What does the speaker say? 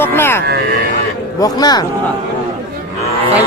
বকনা বকনা।